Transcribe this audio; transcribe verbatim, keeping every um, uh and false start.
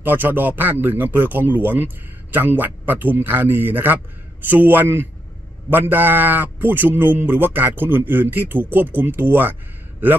ตชดภาคหนึ่งอำเภอคลองหลวงจังหวัดปทุมธานีนะครับส่วน บรรดาผู้ชุมนุมหรือว่ากาดคนอื่นๆที่ถูกควบคุมตัว แล้ว